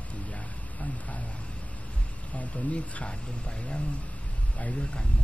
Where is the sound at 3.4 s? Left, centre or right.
Left.